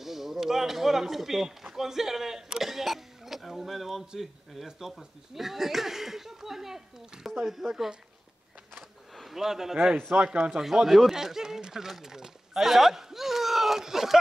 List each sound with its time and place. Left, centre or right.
0.0 s speech: centre
8.7 s a sound: centre
10.1 s speech: right
10.5 s speech: centre